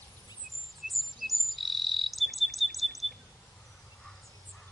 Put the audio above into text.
(no speech)